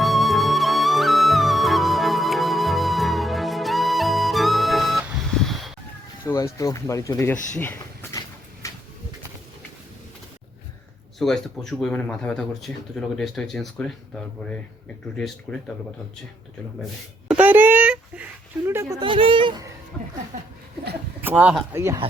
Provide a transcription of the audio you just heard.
তো গাইস, তো বাড়ি চলে যাচ্ছি। সো গাইস, তো প্রচুর পরিমাণে মাথা ব্যথা করছে, তো চলো ড্রেসটাকে চেঞ্জ করে তারপরে একটু রেস্ট করে তারপরে কথা হচ্ছে। তো চলো, বাই বাই। কোথায় রে চুনুটা, কোথায় রে? আহা।